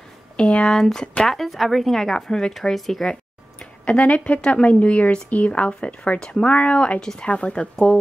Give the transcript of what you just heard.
And that is everything I got from Victoria's Secret. And then I picked up my New Year's Eve outfit for tomorrow. I just have like a gold